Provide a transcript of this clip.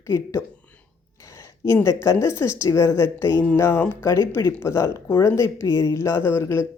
கிட்டும். இந்த கந்தசஷ்டி விரதத்தை நாம் கடைபிடிப்பதால் குழந்தை பேர் இல்லாதவர்களுக்கு.